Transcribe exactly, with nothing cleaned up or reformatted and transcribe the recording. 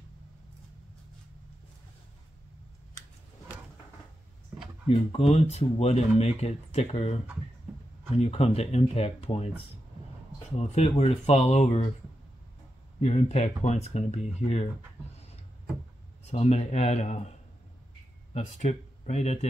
You're going to want to make it thicker when you come to impact points. So if it were to fall over, your impact point's gonna be here. So I'm gonna add a, a strip right at the